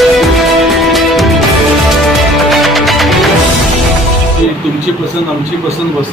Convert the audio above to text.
की तुमची पसंत आमची पसंत.